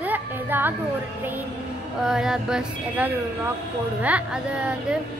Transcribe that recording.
ஏதாவது ஒரு ட்ரெயின், ஏதாவது பஸ், ஏதாவது ஒரு vlog போடுவேன். அது வந்து.